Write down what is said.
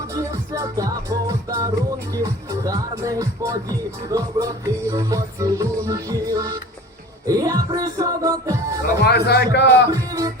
Свята подарунків, гарних подій, доброти, поцілунків. Я прийшов до тебе. Давай, зайка! Привіт.